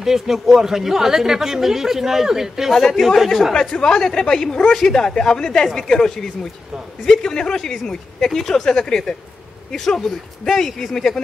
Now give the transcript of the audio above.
Медичних органів, Ну, але треба, щоб вони працівники міліції навіть працювали. Але ті відписок не органи, що дають. працювали, треба їм гроші дати, а вони де звідки гроші візьмуть? Звідки вони гроші візьмуть, як нічого, все закрите? І що будуть? Де їх візьмуть, як вони